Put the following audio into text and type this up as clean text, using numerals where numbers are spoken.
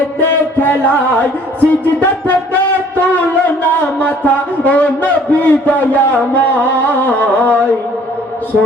খেলায়, সিজদা থেকে তুলো না মাথা ও নবী দয়াময়।